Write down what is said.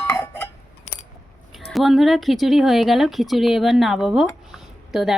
বন্ধুরা, খিচুড়ি হয়ে গেল, খিচুড়ি এবার নামাবো। তো।